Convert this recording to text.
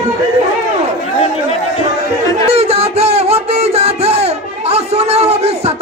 जाथे, ओती जाथे, अउ सुने वो भी।